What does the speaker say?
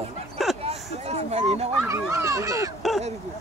You know what? Very good.